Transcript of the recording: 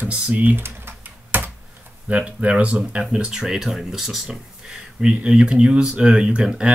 Can see that there is an administrator in the system. You can